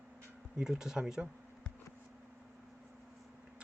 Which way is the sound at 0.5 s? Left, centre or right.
Centre.